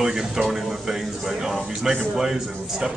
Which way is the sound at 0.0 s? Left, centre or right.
Centre.